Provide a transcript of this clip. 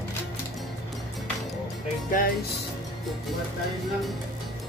Okay guys, kukuha tayo ng